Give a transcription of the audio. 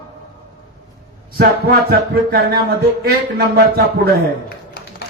चकवा चकवी करण्यामध्ये एक नंबरचा पुढे आहे.